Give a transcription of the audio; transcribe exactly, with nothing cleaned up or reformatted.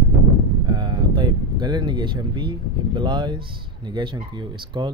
آه طيب، قال لنا negation P implies negation Q is called.